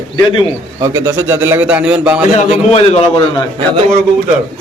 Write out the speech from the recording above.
দিয়ে দিমু। ওকে দর্শক, যাদের লাগবে তা নেবেন বাংলাদেশে। মোবাইলে ধরা পড়ে না, এত বড় কবুতর।